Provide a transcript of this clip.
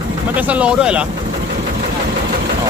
มันเป็น slow ด้วยเหรอ